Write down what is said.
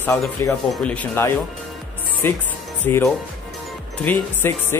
South Africa population live 60366।